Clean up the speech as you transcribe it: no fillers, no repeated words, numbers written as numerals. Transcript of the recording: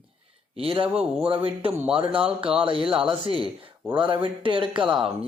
இரவு ஊறவிட்டு மறுநாள் காலையில் அலசி உலரவிட்டு எடுக்கலாம்.